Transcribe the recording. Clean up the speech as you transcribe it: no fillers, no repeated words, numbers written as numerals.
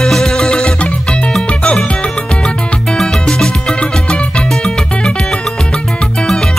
Oh.